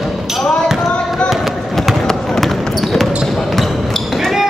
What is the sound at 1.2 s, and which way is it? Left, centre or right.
Basketball bounce, centre.